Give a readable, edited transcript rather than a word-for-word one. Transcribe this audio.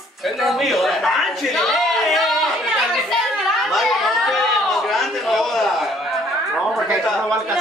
Este es mío, eh. Manches. No, tiene que ser grande. Mario, no, hombre, más grande, no joda. No, porque no va a alcanzar.